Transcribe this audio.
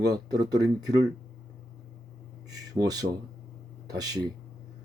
떨어뜨린 귀를 주워서 다시.